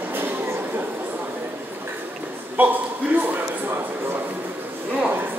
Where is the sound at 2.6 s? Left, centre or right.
Right.